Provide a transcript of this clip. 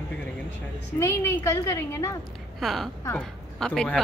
पे करेंगे ना शायद। नहीं, कल करेंगे ना। हाँ। हाँ। आप।